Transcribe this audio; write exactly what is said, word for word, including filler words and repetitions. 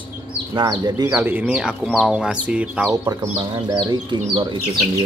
Nah, jadi kali ini aku mau ngasih tahu perkembangan dari King Gor itu sendiri.